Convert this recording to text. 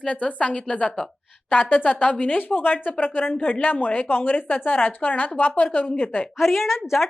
असल्याचं सांगितलं जातं. त्यातच आता विनेश फोगाटचं प्रकरण घडल्यामुळे काँग्रेस त्याचा राजकारणात वापर करून घेत आहे. हरियाणात जाट